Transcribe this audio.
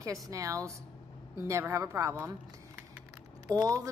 Kiss nails never have a problem. All the